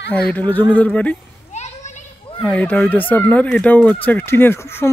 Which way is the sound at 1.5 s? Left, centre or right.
Left.